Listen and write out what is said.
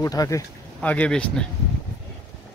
उठा के आगे बेचना है।